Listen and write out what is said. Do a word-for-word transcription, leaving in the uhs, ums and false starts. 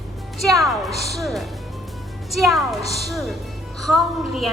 教室教室ห้องเรียน。